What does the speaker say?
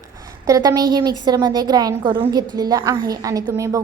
तर आता मी हे मिक्सरमध्ये ग्राइंड करून घेतलेलं आहे आणि तुम्ही बघू.